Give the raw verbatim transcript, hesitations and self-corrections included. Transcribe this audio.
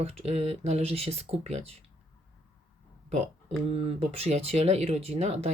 Należy się skupiać, bo, bo przyjaciele i rodzina dają.